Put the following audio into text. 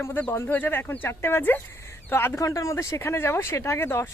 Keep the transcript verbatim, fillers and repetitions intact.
মধ্যে বন্ধ হয়ে যাবে। এখন চারটে বাজে, তো আধ ঘন্টার মধ্যে সেখানে যাব, সেটা আগে দর্শন।